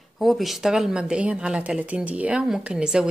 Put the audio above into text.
هو بيشتغل مبدئيا على 30 دقيقة، وممكن نزود.